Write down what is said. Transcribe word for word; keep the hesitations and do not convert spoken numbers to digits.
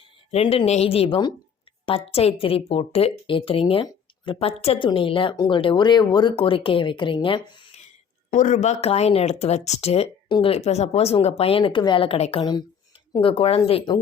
ரெண்டு நெய் தீபம் பச்சை திரி போட்டு ஏற்றுறீங்க. ஒரு பச்சை துணியில் உங்களுடைய ஒரே ஒரு கோரிக்கையை வைக்கிறீங்க. ஒரு ரூபாய் காயின் எடுத்து வச்சுட்டு, உங்கள் இப்போ சப்போஸ் உங்கள் பையனுக்கு வேலை கிடைக்கணும், உங்கள் குழந்தை.